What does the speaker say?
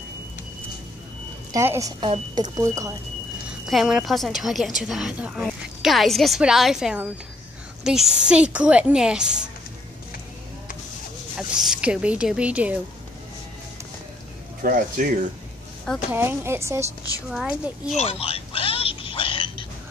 That is a big blue car. Okay, I'm going to pause it until I get into the other eye. Guys, guess what I found? The secretness of Scooby-Dooby-Doo. Try its ear. Okay, it says try the ear.